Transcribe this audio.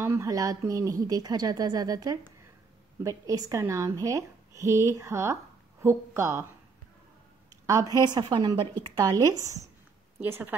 आम हालात में नहीं देखा जाता ज़्यादातर, बट इसका नाम है हे हा हुक्का। अब है सफ़ा नंबर 41। ये सफ़ा।